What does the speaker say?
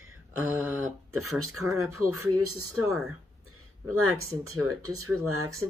The first card I pull for you is the star. Relax into it. Just relax.